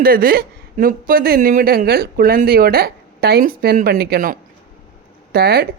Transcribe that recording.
குறைந்தது 30 நிமிடங்கள் குழந்தையோட டைம் ஸ்பெண்ட் பண்ணிக்கணும். தேர்ட்.